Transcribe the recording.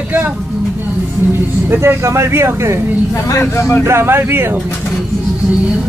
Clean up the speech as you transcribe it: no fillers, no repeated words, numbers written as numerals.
Acá. Este es el Ramal Viejo, ¿qué? Ramal Viejo.